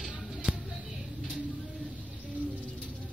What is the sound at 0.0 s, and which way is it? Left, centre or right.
Music, centre.